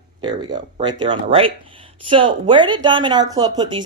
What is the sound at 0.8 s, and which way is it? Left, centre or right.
Speech, centre.